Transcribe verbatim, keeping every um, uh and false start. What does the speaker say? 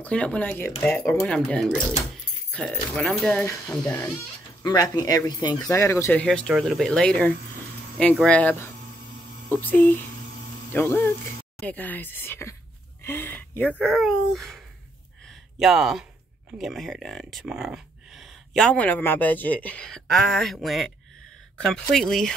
Clean up when I get back, or when I'm done, really. 'Cause when I'm done, I'm done. I'm wrapping everything 'cause I gotta go to the hair store a little bit later and grab, oopsie, don't look. Hey guys, it's your, your girl. Y'all, I'm getting my hair done tomorrow. Y'all went over my budget. I went completely